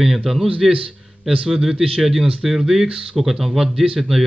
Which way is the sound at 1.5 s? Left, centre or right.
Centre.